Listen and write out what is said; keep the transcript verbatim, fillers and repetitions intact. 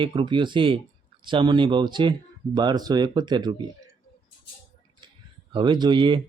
એક રૂપિયો છે. સામાન્ય ભાવ છે બારસો એકોતેર રૂપિયા. હવે જોઈએ.